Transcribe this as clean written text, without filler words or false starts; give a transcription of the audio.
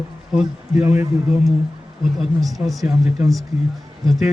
Od Białego Domu, od administracji amerykańskiej.